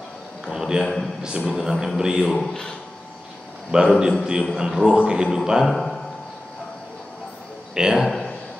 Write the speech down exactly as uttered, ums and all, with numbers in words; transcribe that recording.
Kemudian disebut dengan embrio. Baru ditiupkan ruh kehidupan, ya.